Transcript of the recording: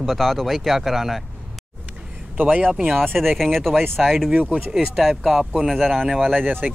बता दो भाई क्या कराना है। तो भाई आप यहाँ से देखेंगे तो भाई साइड व्यू कुछ इस टाइप का आपको नज़र आने वाला है, जैसे।